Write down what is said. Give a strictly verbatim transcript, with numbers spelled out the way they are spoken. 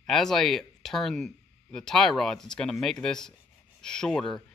As I turn the tie rods, it's gonna make this shorter.